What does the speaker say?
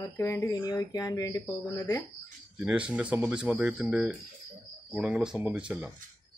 അവർക്ക് വേണ്ടി വിനിയോഗിക്കാൻ വേണ്ടി പോകുന്നത്. ജിനേഷിനെ സംബന്ധിച്ചും അദ്ദേഹത്തിന്റെ ഗുണങ്ങളെ സംബന്ധിച്ചെല്ലാം.